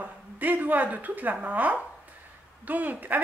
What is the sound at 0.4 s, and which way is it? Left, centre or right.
Speech, right.